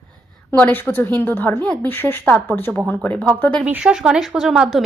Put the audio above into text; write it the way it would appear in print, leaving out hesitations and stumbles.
গণেশ পুজো হিন্দু ধর্মে এক বিশেষ তাৎপর্য বহন করে। ভক্তদের বিশ্বাস, গণেশ পুজোর মাধ্যমে।